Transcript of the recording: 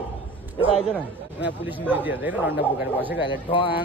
यता आइज न। यहाँ पुलिस दिदीहरू देख्नु डन्डा बोकेर बसेको अहिले।